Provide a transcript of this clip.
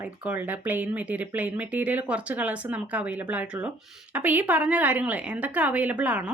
White gold, plain material കുറച്ച് colours നമുക്ക് available ആയിട്ടുള്ളൂ. അപ്പോൾ ഈ പറഞ്ഞ കാര്യങ്ങൾ എന്തൊക്കെ അവൈലബിൾ ആണോ.